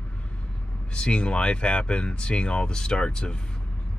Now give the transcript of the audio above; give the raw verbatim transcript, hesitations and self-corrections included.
Seeing life happen, seeing all the starts of